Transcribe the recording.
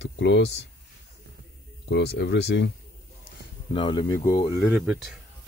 To close everything. Now let me go a little bit.